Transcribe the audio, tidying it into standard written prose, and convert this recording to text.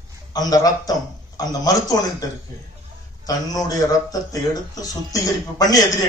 அந்த ரத்தம் அந்த மருத்துவன்கிட்ட இருக்கு. தன்னுடைய ரத்தத்தை எடுத்து சுத்திகரிப்பு பண்ணி எதிரியை.